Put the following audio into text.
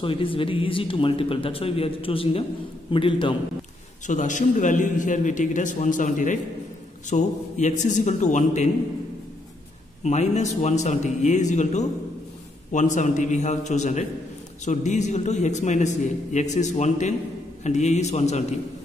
So it is very easy to multiple. That's why we are choosing the middle term. So the assumed value here we take it as 170, right? So x is equal to 110 minus 170, a is equal to 170 we have chosen, right? So d is equal to x minus a, x is 110 and a is 170.